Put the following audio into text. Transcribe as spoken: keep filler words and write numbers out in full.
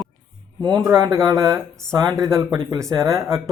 மூன்று ஆண்டு கால சான்றிதழ் படிப்பில் சேர அக்டோபர்.